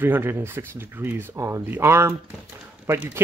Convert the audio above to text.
360 degrees on the arm, but you